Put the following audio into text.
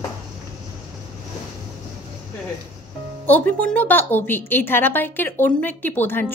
অভিমন্যু বা অভি এই ধারাবাহিকের অন্য একটি প্রধান।